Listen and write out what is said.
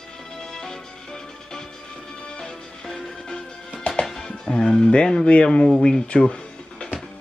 And then we are moving to